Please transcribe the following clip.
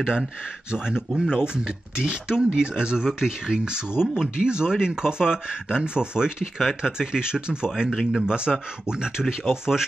Dann so eine umlaufende Dichtung, die ist also wirklich ringsrum und die soll den Koffer dann vor Feuchtigkeit tatsächlich schützen, vor eindringendem Wasser und natürlich auch vor